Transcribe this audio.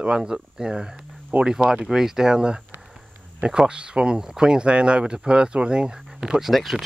That runs at, you know, 45 degrees down the across from Queensland over to Perth sort of thing, and puts an extra